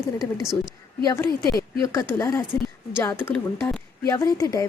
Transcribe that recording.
సూచన. ఎవరైతే ఈ యొక్క తులారాశి జాతకులు ఉంటారో, ఎవరైతే